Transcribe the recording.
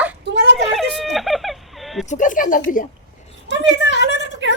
तुम्हाला जायचं. मी चुकच करणार तुझ्या. मग मी इथं आलो तर तू खेळत.